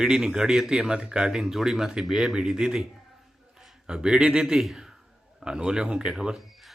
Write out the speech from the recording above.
બીડીની ઘડી હતી, એમાંથી કાઢીને જોડીમાંથી બે બીડી દીધી. હવે બીડી દીધી અને ઓલે શું કે ખબર?